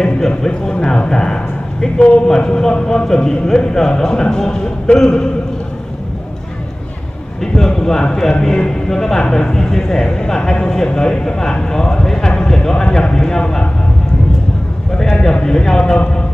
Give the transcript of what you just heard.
Được với cô nào cả. Cái cô mà chúng con chuẩn bị cưới bây giờ đó là cô thứ tư. Kính thưa cùng đoàn, thưa các bạn, vậy xin chia sẻ với các bạn hai câu chuyện đấy. Các bạn có thấy hai câu chuyện đó ăn nhập gì với nhau không ạ? Có thấy ăn nhập gì với nhau không?